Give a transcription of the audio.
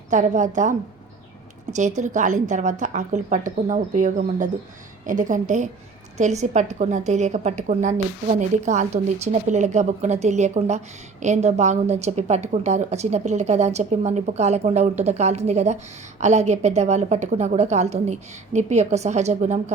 తర్వాత చేతులు కాలిన తర్వాత ఆకులు పట్టుకున్న ఉపయోగం ఉండదు. ఎందుకంటే తెలిసి పట్టుకున్న తెలియక పట్టుకున్న నిప్పు అనేది కాలుతుంది. చిన్నపిల్లలు గబుక్కున తెలియకుండా ఏందో బాగుందని చెప్పి పట్టుకుంటారు. ఆ చిన్నపిల్లలు కదా అని చెప్పి మన నిప్పు కాలకుండా ఉంటుందా? కాలుతుంది కదా. అలాగే పెద్దవాళ్ళు పట్టుకున్నా కూడా కాలుతుంది. నిప్పు యొక్క సహజ గుణం.